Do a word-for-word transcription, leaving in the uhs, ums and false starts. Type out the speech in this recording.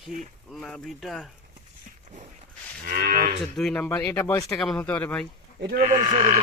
কি নাভিটা এটা হচ্ছে দুই নাম্বার। এটা বয়সটা কেমন হতে পারে ভাই? এটারও বয়স।